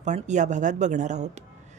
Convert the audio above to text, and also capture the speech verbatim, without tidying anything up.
आपण या भागात बघणार आहोत.